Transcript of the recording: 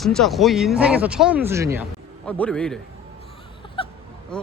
진짜 거의 인생에서 처음 수준이야. 아, 머리 왜 이래?